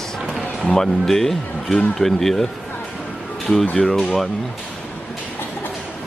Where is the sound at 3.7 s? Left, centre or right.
Centre.